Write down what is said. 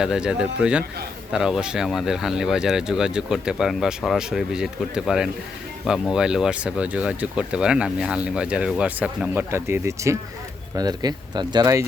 যাদের যাদের প্রয়োজন তারা অবশ্যই আমাদের হালনি বাজারে যোগাযোগ করতে পারেন বা সরাসরি ভিজিট করতে পারেন বা মোবাইল হোয়াটসঅ্যাপেও যোগাযোগ করতে পারেন। আমি হালনি বাজারের হোয়াটসঅ্যাপ নাম্বারটা দিয়ে দিচ্ছি আপনাদেরকে। তা যারা এই